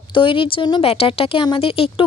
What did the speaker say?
তৈরির জন্য ব্যাটারটাকে আমাদের একটু